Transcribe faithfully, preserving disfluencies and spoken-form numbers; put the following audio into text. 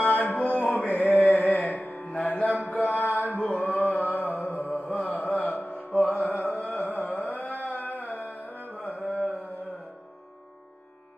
காண்போமே நலம் காண்போம்.